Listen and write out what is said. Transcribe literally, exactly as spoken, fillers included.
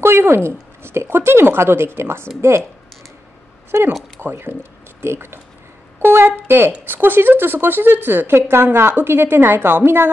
こういう風にして、こっちにも角できてますんで、それもこういう風に切っていくと。こうやって少しずつ少しずつ血管が浮き出てないかを見ながら。